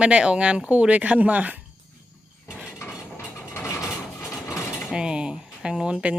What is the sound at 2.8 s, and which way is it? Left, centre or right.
Mechanisms, left.